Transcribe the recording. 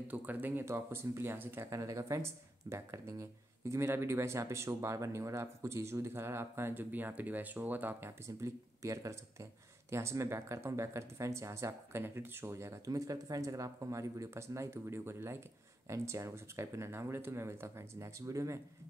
तो कर देंगे। तो आपको सिंपली यहाँ से क्या करना रहेगा फ्रेंड्स, बैक कर देंगे, क्योंकि मेरा भी डिवाइस यहाँ पे शो बार बार नहीं हो रहा, आपको कुछ इशू दिखा रहा है। आपका जब भी यहाँ पे डिवाइस शो होगा तो आप यहाँ पे सिंपली पेयर कर सकते हैं। तो यहाँ से मैं बैक करता हूँ, बैक करते फ्रेंड्स यहाँ से आपका कनेक्टेड शो हो जाएगा। तो उम्मीद करते हैं फ्रेंड्स अगर आपको हमारी वीडियो पसंद आई तो वीडियो को like and channel को सब्सक्राइब करना ना भूलें। तो मैं मिलता हूँ friends next video में।